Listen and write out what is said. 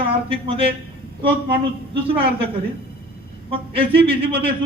आर्थिकमध्ये तोच माणूस दुसरा अर्ज करील. मग SEBC मध्ये.